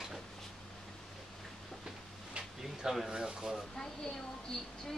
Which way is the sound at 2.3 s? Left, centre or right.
Centre.